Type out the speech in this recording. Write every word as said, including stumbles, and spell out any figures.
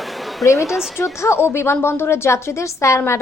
Remittance যোদ্ধা ও বিমানবন্দরের যাত্রীদের স্যার।